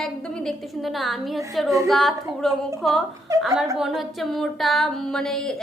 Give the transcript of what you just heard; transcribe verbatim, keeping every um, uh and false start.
একদমই দেখতে সুন্দর না। আমি হচ্ছে রোগা থুবড়ো মুখ, আমার বোন হচ্ছে মোটা, মানে।